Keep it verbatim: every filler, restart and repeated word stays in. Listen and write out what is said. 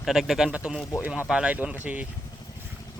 Dadagdagan pa tumubo yung mga palay doon kasi.